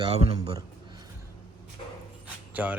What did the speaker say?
Punjab number 4۔